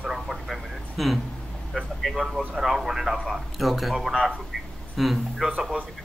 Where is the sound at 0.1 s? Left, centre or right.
Centre.